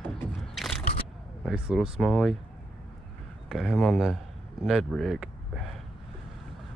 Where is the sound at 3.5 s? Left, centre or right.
Centre.